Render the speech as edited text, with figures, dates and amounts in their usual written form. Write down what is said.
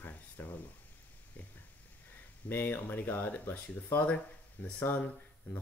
Christ our Lord. Amen. May Almighty God bless you, the Father, and the Son, and the